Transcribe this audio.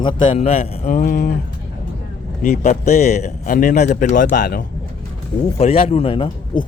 ข้าวแตนด้วย มีปาเต้ อันนี้น่าจะเป็น100 บาทเนาะ โอ้ขออนุญาตดูหน่อยเนาะโอ้